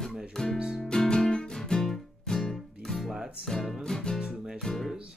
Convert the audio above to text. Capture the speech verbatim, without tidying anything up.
Two measures. B flat seven, two measures.